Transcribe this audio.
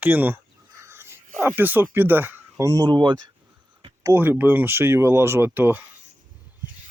Кину. А пісок піде он мурувати. Погріб будемо шию вилажувати, то.